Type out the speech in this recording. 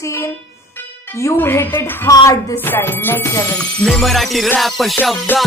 You hit it hard this time, next level. Me Marathi rapper शब्द.